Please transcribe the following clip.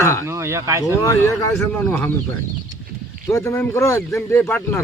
નો એક તો એક આયસરમાં નો સામે ભાઈ. તો તમે એમ કરો, તમે બે પાર્ટનર.